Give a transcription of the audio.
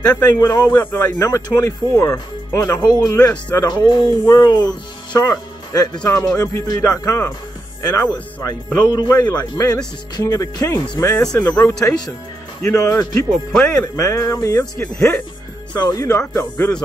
That thing went all the way up to like number 24 on the whole list of the whole world's chart at the time on mp3.com. And I was like blown away, like, man, this is King of the Kings, man. It's in the rotation. You know, people are playing it, man. I mean, it's getting hit. So, you know, I felt good as a